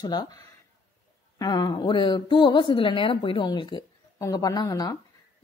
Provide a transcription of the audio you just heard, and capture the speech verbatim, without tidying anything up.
ஆக்சுவலாக ஒரு two hours இதில் நேரம் போயிடும் அவங்களுக்கு, அவங்க பண்ணாங்கன்னா.